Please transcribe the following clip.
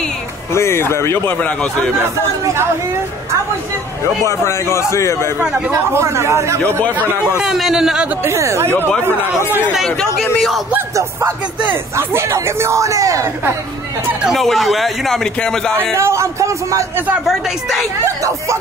Please, baby. Your boyfriend not gonna see it, baby. Your boyfriend ain't gonna see it, baby. Your boyfriend not gonna see him and then the other him. Your boyfriend not gonna see it, baby. Don't get me on. What the fuck is this? I said don't get me on there. You know where you at. You know how many cameras out here? I know. I'm coming from my. It's our birthday steak. What the fuck?